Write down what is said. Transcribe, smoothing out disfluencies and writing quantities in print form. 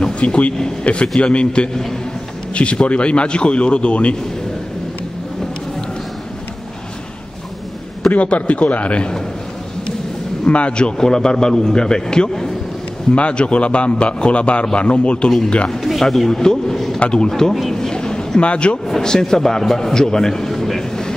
Fin qui effettivamente ci si può arrivare. I magi con i loro doni. Primo particolare, Magio con la barba lunga, vecchio, Magio con la barba non molto lunga, adulto, Magio senza barba, giovane.